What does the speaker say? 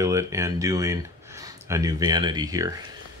And doing a new vanity here.